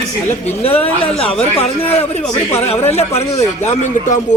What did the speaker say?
അല്ല, പിന്നെ അല്ല, അവർ പറഞ്ഞ അവരല്ലേ പറഞ്ഞത് ജാമ്യം കിട്ടാൻ.